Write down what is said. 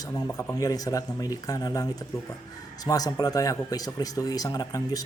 Amang makapangyarihan sa lahat na may likha ng langit at lupa. Sumasampalataya ako kay Kristo, isang anak ng Diyos.